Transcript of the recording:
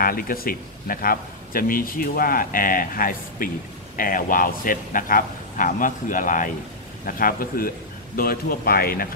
ลิขสิทธิ์นะครับ จะมีชื่อว่า Air High Speed Air Valve Set นะครับ ถามว่าคืออะไรนะครับ ก็คือโดยทั่วไปนะครับ